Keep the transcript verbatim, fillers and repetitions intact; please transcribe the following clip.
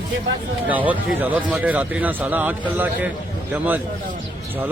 દાહોદથી ઝાલોદ માટે રાત્રિના સાડા આઠ કલાકે તેમજ ઝાલોદ.